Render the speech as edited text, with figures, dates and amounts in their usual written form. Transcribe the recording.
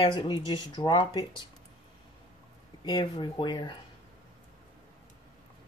Haphazardly just drop it everywhere.